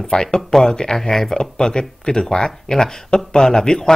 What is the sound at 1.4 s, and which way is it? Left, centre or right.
Speech, left.